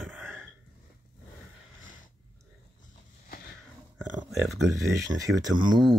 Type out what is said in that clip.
Now, I have good vision. If he were to move.